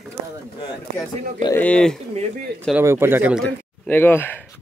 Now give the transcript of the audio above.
भाई। चलो भाई ऊपर जाके मिलते हैं। देखो।